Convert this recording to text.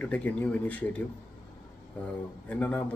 To take a new initiative. என்னென்னா,